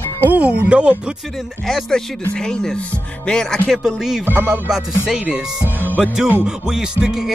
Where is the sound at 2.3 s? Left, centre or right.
Centre.